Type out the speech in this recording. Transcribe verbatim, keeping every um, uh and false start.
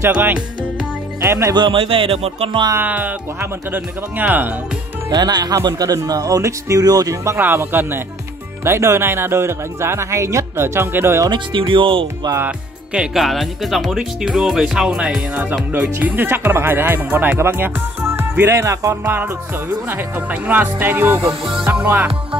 Chào các anh. Em lại vừa mới về được một con loa của Harman Kardon này các bác nhá. Đấy lại Harman Kardon Onyx Studio cho những bác nào mà cần này. Đấy, đời này là đời được đánh giá là hay nhất ở trong cái đời Onyx Studio, và kể cả là những cái dòng Onyx Studio về sau này là dòng đời chín thì chắc là bằng hay hay bằng con này các bác nhé. Vì đây là con loa nó được sở hữu là hệ thống đánh loa stereo gồm có năm loa.